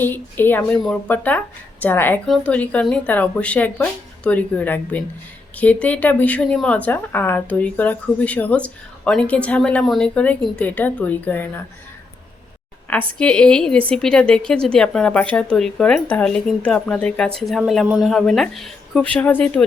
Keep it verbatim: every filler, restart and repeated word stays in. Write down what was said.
এই এই আমের মোরব্বাটা যারা এখনও তৈরি করেনি তারা অবশ্যই একবার তৈরি করে রাখবেন। খেতে এটা ভীষণই মজা আর তৈরি করা খুবই সহজ। অনেকে ঝামেলা মনে করে কিন্তু এটা তৈরি করে না। আজকে এই রেসিপিটা দেখে যদি আপনারা বাসায় তৈরি করেন তাহলে কিন্তু আপনাদের কাছে ঝামেলা মনে হবে না, খুব সহজেই তৈরি।